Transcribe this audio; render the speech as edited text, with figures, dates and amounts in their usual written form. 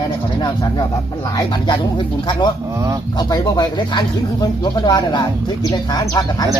ในเขาในน้ำสันแล้วครับ มันหลาย บัดญาติโยมเฮ็ดบุญคักเนาะ อ๋อ เอาไปบ่ไปก็เลยขานคืน คือเพิ่นหลวงเพิ่นว่านั่นล่ะ คือกินในขาน พระก็ขาน